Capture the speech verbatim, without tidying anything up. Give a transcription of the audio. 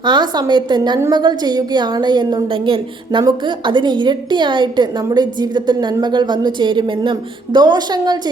ആ സമയത്ത് നന്മകൾ ചെയ്യുകയാണ് എന്നുണ്ടെങ്കിൽ നമുക്ക് അതിന് ഇരട്ടിയായിട്ട് നമ്മുടെ ജീവിതത്തിൽ നന്മകൾ വന്നു ചേരുമെന്നും ദോഷങ്ങൾ.